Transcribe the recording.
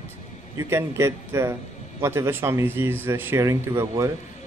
You can get whatever Swamiji is sharing to the world.